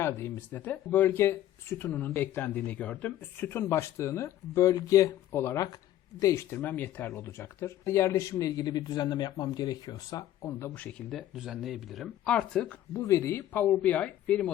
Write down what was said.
Geldiğimizde de bölge sütununun eklendiğini gördüm. Sütun başlığını bölge olarak değiştirmem yeterli olacaktır. Yerleşimle ilgili bir düzenleme yapmam gerekiyorsa onu da bu şekilde düzenleyebilirim. Artık bu veriyi Power BI veri